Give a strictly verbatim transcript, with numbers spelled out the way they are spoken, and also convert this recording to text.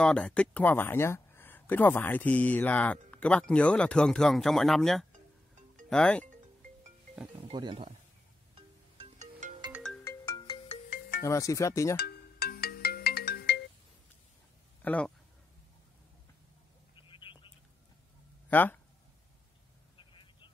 Để kích hoa vải nhá. Kích hoa vải thì là các bác nhớ là thường thường trong mọi năm nhé. Đấy. Có điện thoại. Em xin phép tí nhá. Alo. Hả?